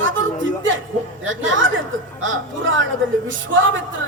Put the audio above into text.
ಆದರೂ ತಿಂದೆ. ಯಾಕೆ? ನಾನೆಂತದ್ದು? ಪುರಾಣದಲ್ಲಿ ವಿಶ್ವಾಮಿತ್ರ.